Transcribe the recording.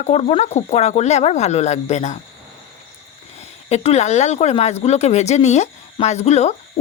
করবো না, খুব কড়া করলে আবার ভালো লাগবে না। একটু লাল লাল করে মাছগুলোকে ভেজে নিয়ে মাছগুলো।